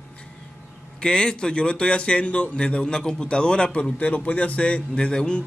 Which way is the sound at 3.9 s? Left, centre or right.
Left.